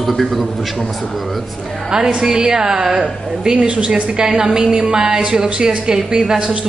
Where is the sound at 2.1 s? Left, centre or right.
Right.